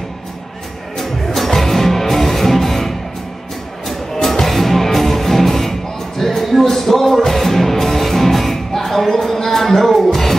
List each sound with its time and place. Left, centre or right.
0.9 s music: centre
4.2 s music: centre